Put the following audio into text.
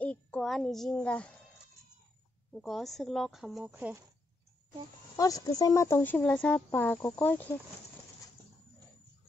Iko ani jinga. Iko aswk lokha mo khe. Or kwchai ma tong sibla sa pa kokoi khe.